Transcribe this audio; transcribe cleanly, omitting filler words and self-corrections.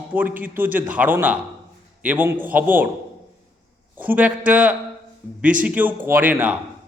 সম্পর্কিত যে ধারণা এবং খবর খুব একটা বেশি কেউ করে না।